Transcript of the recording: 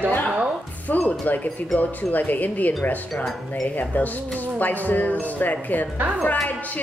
Don't know. Food, like if you go to like an Indian restaurant and they have those spices that can fried chicken.